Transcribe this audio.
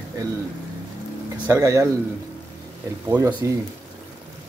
Que salga ya el pollo así.